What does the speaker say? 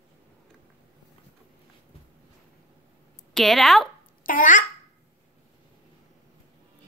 Get out. Get out.